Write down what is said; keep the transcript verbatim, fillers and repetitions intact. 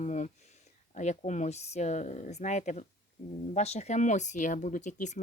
Якомусь, е, знаєте, в ваших емоціях будуть якісь.